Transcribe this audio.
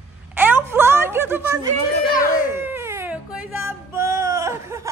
É um vlog que eu tô fazendo! Coisa boa!